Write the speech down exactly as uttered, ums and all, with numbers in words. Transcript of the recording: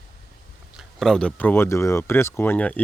Правда, проводили оприскування.